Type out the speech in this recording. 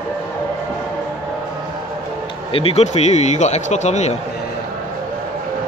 It'd be good for you. You got Xbox, haven't you? Yeah.